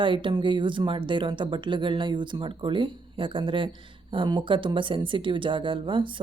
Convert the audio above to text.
ಐಟಮ್ಗೆ use ಮಾಡದೇ ಇರೋವಂಥ ಬಟ್ಲುಗಳನ್ನ use ಮಾಡ್ಕೊಳ್ಳಿ. ಯಾಕಂದರೆ ಮುಖ ತುಂಬ ಸೆನ್ಸಿಟಿವ್ ಜಾಗ ಅಲ್ವಾ. ಸೊ.